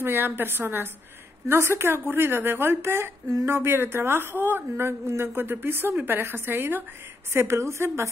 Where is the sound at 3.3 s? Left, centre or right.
Right.